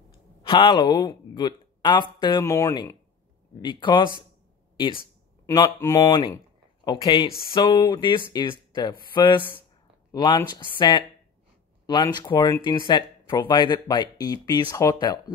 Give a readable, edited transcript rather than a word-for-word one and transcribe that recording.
Hello, good after morning, because it's not morning. Okay, so this is the first lunch set, lunch quarantine set provided by Ibis Hotel.